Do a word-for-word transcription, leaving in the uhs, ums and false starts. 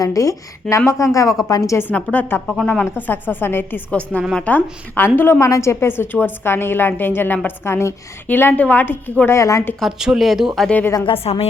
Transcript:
అండి. నమ్మకంగా ఒక పని చేసినప్పుడు అది తప్పకుండా మనకు సక్సెస్ అనేది తీసుకొస్తుంది అనమాట. అందులో మనం చెప్పే స్విచ్ వర్డ్స్ కానీ, ఇలాంటి ఏంజల్ నెంబర్స్ కానీ, ఇలాంటి వాటికి కూడా ఎలాంటి ఖర్చు లేదు. అదేవిధంగా సమయం.